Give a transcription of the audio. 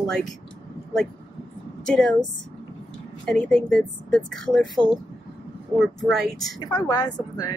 Like dittos, anything that's colorful or bright. If I wear something